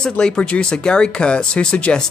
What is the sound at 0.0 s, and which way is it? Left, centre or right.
Speech, centre.